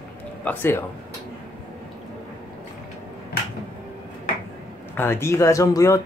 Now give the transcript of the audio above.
빡세요. 아, 네가 전부였.